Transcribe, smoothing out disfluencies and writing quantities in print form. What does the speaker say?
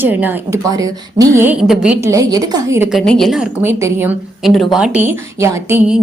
இங்க பாரு, நீயே இந்த வீட்டுல எதுக்காக இருக்கன்னு எல்லாருக்குமே தெரியும். இன்னொரு வாட்டி என் அத்தையும்.